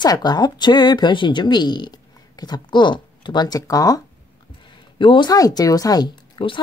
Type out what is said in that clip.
할 거야. 합체 변신 준비. 이렇게 잡고 두 번째 거. 요 사이 있죠? 요 사이. 요